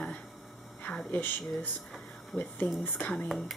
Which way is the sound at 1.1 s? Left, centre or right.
Left.